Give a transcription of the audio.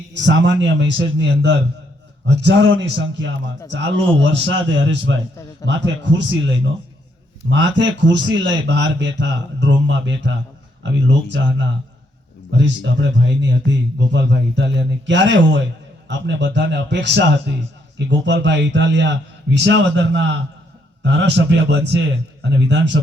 સામાન્ય મેસેજની અંદર હજારોની સંખ્યામાં ચાલુ વરસાદે હરેશભાઈ માથે ખુરશી લઈને, માથે ખુરશી લઈ બહાર બેઠા, ડ્રોમમાં બેઠા. આવી લોકચાહના હરીશ આપણે ભાઈની હતી, ગોપાલભાઈ ઇટાલિયાની. ક્યારે હોય, આપને બધાને અપેક્ષા હતી કે ગોપાલભાઈ ઇટાલિયા વિસાવદરના ધારાસભ્ય બનશે અને વિધાનસભા.